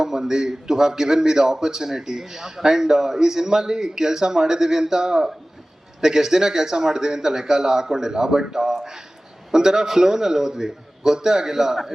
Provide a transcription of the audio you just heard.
ಬಂದು to have given me the opportunity. And ಈ ಸಿನಿಮಾಲಿ ಕೆಲಸ ಮಾಡಿದೀವಿ ಅಂತ, ಲೈಕ್ ಎಷ್ಟು ದಿನ ಕೆಲಸ ಮಾಡಿದೀವಿ ಅಂತ ಲೆಕ್ಕ ಎಲ್ಲ ಹಾಕೊಂಡಿಲ್ಲ. ಬಟ್ ಒಂಥರ ಫ್ಲೋನಲ್ಲಿ ಹೋದ್ವಿ, ಗೊತ್ತೇ ಆಗಿಲ್ಲ.